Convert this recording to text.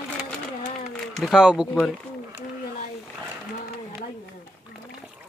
दिखाओ बुक पर।